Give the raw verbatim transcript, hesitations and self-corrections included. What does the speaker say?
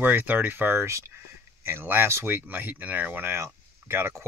thirty-first, and last week my heating and air went out. Got a quote.